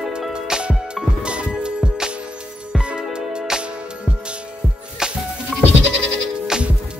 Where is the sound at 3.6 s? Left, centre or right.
Right.